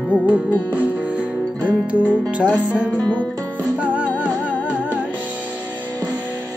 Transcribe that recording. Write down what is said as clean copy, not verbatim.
Bym tu czasem mógł wpaść.